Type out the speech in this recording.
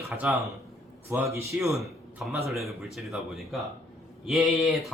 가장 구하기 쉬운 단맛을 내는 물질이다 보니까 얘의.